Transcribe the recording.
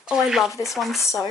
Oh, I love this one so